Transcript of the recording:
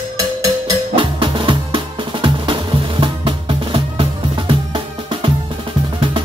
(no speech)